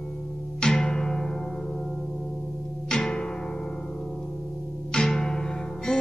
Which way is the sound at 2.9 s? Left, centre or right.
Centre.